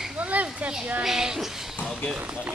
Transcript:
Don't let him. I'll get it.